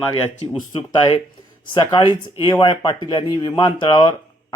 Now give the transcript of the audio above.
याची उत्सुकता आहे. सकाळीच AY Patil यांनी विमानतळावर.